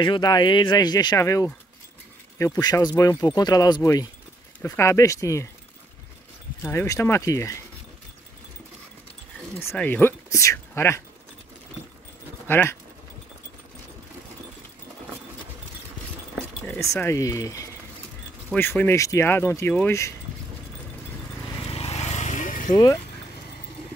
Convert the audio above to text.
Ajudar eles, aí deixava eu puxar os boi um pouco, controlar os boi. Eu ficava bestinha. Aí hoje estamos aqui. É isso aí. Bora. Bora. É isso aí. Hoje foi meio estiado, ontem e hoje.